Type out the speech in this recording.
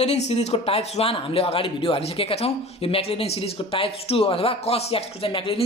म्याक्लोरिन सिरिजको types 1 हामीले अगाडि video हालिसकेका छौँ। यो म्याक्लोरिन सिरिजको टाइप्स 2 अथवा कस एक्सको चाहिँ म्याक्लोरिन।